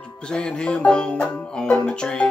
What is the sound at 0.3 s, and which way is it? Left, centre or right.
Music, centre.